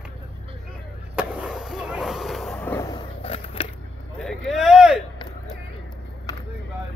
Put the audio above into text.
Take it!